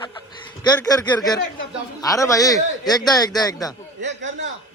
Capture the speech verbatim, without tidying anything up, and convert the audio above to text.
कर कर कर कर. अरे भाई, एकदा एकदा एकदा. हे कर ना.